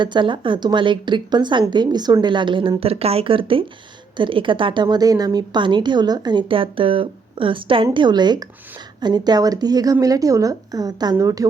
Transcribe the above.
चला, तुम्हाला एक ट्रिक पण सांगते मी सोंडे लागल्यानंतर काय करते. तर एका ताटामध्ये ना मी पाणी ठेवलं आणि त्यात स्टँड ठेवलं एक आणि त्यावरती हे घमेलं ठेवलं, तांदूळ ठेवून.